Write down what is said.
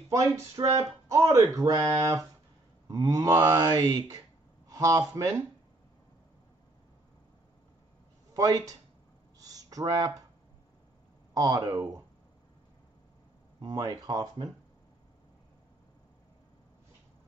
Fight Strap autograph, Mike Hoffman. Fight Strap auto, Mike Hoffman.